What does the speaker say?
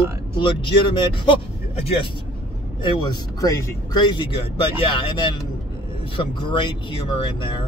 Legitimate, just, it was crazy, crazy good. But yeah, and then some great humor in there.